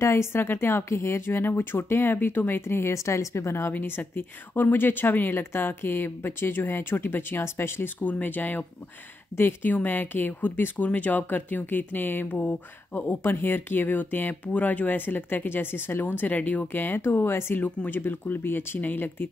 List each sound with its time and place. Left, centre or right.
0.0 s speech: left
3.7 s speech: left
5.3 s speech: left
8.0 s speech: left
16.2 s speech: left
17.0 s speech: left
17.6 s speech: left